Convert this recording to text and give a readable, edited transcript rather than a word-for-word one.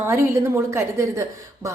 ആരുമില്ലെന്ന് മോള് കരുതരുത്.